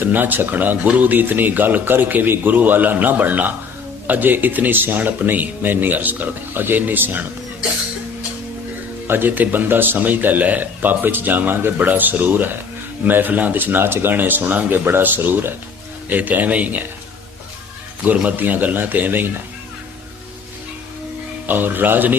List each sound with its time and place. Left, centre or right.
0.0 s a man's voice: right
9.0 s a man's voice: right
18.3 s a man's voice: right
21.4 s a man's voice: right